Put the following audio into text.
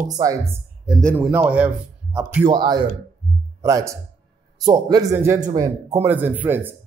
Oxides, and then we now have a pure iron, right? So, ladies and gentlemen, comrades and friends,